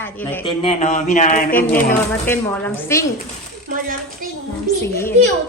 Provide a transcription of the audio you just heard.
ได้เต้นแน่นอนพี่นาย เต้นแน่นอนมาเต้นหมอลำซิ่ง หมอลำซิ่ง น้ำสี พี่อยู่